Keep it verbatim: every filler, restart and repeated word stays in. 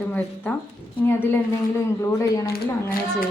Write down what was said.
വരുത്താം. ഇനി അതിലെന്തെങ്കിലും ഇൻക്ലൂഡ് ചെയ്യണമെങ്കിൽ അങ്ങനെ ചെയ്യാം.